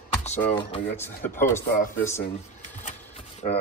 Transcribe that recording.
So I got to the post office and